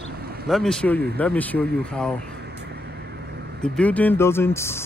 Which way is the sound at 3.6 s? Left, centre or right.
Centre.